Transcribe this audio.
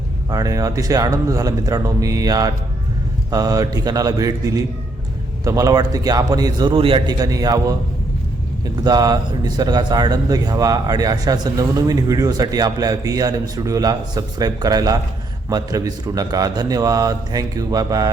आणि अतिशय आनंद झाला मित्रांनो, मी या ठिकाणाला भेट दिली. तर मला वाटतं की आपणही जरूर या ठिकाणी यावं, एकदा निसर्गाचा आनंद घ्यावा आणि अशाच नवनवीन व्हिडिओसाठी आपल्या VRM स्टुडिओला सबस्क्राईब करायला मात्र विसरू नका. धन्यवाद. Thank you. Bye bye.